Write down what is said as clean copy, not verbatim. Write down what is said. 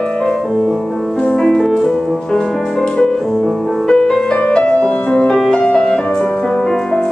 (no speech)